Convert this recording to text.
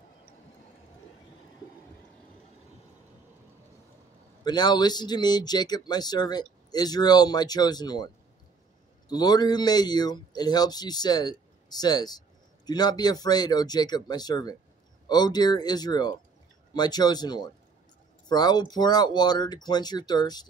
But now listen to me, Jacob, my servant, Israel, my chosen one. The Lord who made you and helps you says, do not be afraid, O Jacob, my servant, O dear Israel, my chosen one. For I will pour out water to quench your thirst